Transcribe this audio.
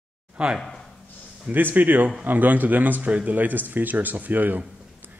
Hi, in this video I'm going to demonstrate the latest features of IOIO.